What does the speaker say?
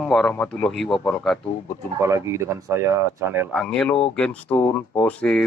Warahmatullahi wabarakatuh. Berjumpa lagi dengan saya channel Angelo Gemstone Pose